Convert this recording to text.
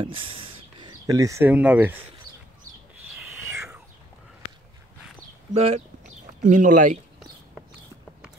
Ya lo hice una vez. But me no like.